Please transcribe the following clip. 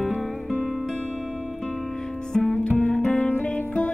Sans toi à mes côtés.